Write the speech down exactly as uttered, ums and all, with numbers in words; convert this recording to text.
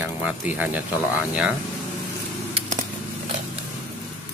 Yang mati hanya colokannya.